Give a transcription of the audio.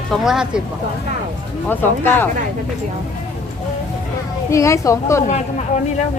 250 บ่ 29 อ๋อ 29 ก็ได้จะไปเดียว นี่ไงสองต้น มาเอานี่แล้วไง